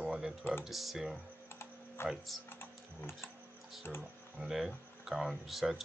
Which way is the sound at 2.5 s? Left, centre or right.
Left.